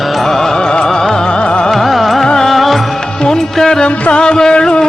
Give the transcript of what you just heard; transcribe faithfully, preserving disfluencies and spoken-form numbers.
உன் கரம் தவழும்.